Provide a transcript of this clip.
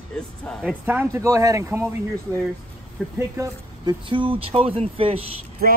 It's time. It's time to go ahead and come over here, Slayers, to pick up the two chosen fish from